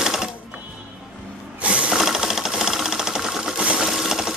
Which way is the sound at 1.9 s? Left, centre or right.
Centre.